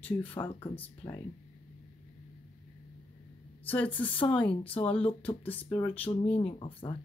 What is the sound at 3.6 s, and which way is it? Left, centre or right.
Speech, centre.